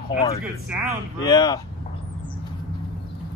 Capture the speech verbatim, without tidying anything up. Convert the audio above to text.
Hard. That's a good sound, bro. Yeah.